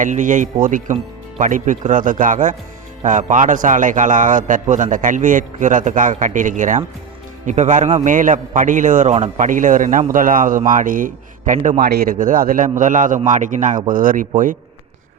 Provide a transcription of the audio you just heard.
கல்வியை போதிக்கும் படிப்பிக்கிறதுக்காக பாடசாலைகளாக தற்போது அந்த கல்வி ஏற்கிறதுக்காக கட்டியிருக்கிறேன். இப்போ பாருங்கள், மேலே படியில் ஏறணும். படியில் ஏறினா முதலாவது மாடி, 2 மாடி இருக்குது. அதில் முதலாவது மாடிக்கு நாங்கள் இப்போ ஏறி போய்.